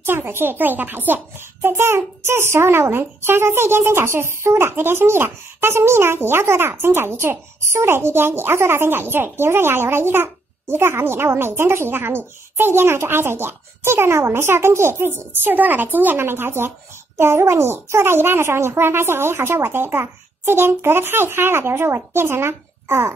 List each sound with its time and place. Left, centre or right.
0.0 s a child's voice: right
15.5 s speech: right
16.2 s speech: right
17.2 s a child's voice: right